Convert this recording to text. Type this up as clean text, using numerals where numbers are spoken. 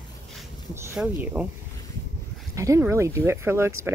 And show you. I didn't really do it for looks, but